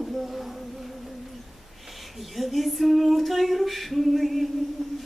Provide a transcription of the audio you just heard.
Я візьму той рушник.